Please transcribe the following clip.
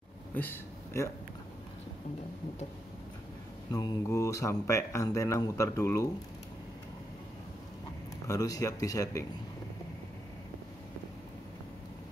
Wis, ayo. Muter. Nunggu sampai antena muter dulu, baru siap di setting.